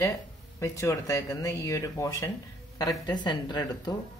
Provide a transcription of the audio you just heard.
വെച്ച് കൊടുത്തേക്കുന്ന ഈ ഒരു portion correct centre എടുത്തു.